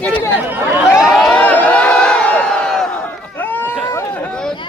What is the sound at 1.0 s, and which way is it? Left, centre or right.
Speech, centre.